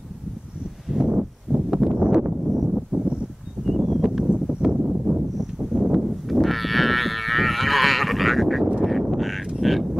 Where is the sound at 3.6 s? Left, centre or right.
Centre.